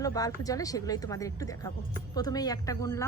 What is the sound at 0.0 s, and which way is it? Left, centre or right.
A woman's voice, centre.